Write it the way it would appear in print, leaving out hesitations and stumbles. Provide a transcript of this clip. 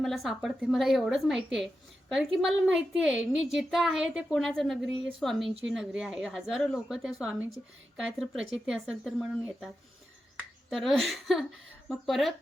मला सापडते, मला एवढंच माहिती आहे. कारण की मला माहिती आहे मी जिथं आहे ते कोणाचं नगरी, स्वामींची नगरी आहे. हजारो लोक त्या स्वामींची काय तर प्रचिती असेल तर म्हणून येतात. तर मग परत.